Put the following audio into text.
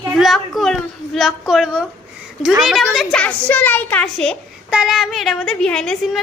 Blog করবো। যদি এটার মধ্যে 400 লাইক আসে, তাহলে আমি এটার মধ্যে behind the scene.